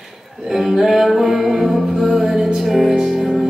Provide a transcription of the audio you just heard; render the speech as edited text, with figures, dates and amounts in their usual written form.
Then I will put it to rest.